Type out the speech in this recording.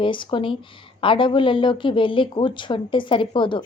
వేసుకొని అడవులలోకి వెళ్ళి కూర్చుంటే సరిపోదు.